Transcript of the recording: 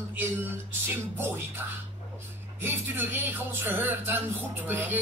In Symbolica. Heeft u de regels gehoord en goed begrepen?